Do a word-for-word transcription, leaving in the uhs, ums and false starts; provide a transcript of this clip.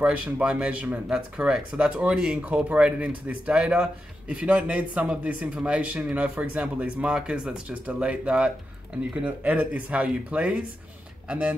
By measurement, that's correct. So that's already incorporated into this data. If you don't need some of this information, you know, for example, these markers, let's just delete that, and you can edit this how you please. And then